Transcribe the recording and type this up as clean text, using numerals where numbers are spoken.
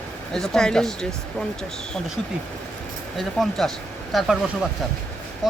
এই যে 50। Stylish dress 50। 50 সুতি। এই যে 50, 4-5 বছর বাচ্চার।